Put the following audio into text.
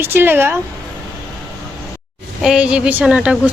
বৃষ্টি লেগা। এই যে বিছানাটা।